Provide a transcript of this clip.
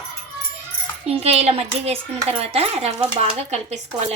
ఇంకా ఇలా మజ్జిగ వేసుకున్న తర్వాత రవ్వ బాగా కలిపేసుకోవాలి.